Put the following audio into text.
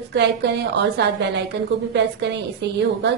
Subscribe करें और साथ बेल आइकन को भी प्रेस करें। इससे ये होगा।